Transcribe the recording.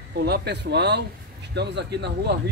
Olá pessoal, estamos aqui na rua